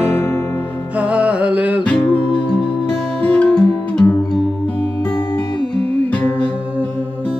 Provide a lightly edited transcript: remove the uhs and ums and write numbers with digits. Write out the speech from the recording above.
Hallelujah.